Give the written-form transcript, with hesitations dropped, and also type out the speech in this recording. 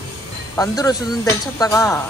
만들어주는 데를 찾다가.